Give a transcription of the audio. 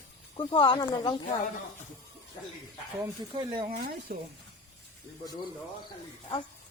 คุณพ่ออันนั้นน่ะรองเท้า สมสิเคยแล้วไงสม เอา